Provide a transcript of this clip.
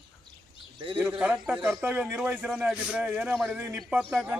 ನೀನು ಕರೆಕ್ಟಾಗಿ ಕರ್ತವ್ಯ ನಿರ್ವಹಿಸಿರೋನೇ ಆಗಿದ್ರೆ, ಏನೇ ಮಾಡಿದ್ರೆ ಇನ್ನು 24 ಗಂಟೆ.